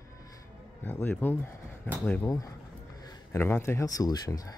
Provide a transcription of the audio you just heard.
Not labeled, not labeled. And Avante Health Solutions.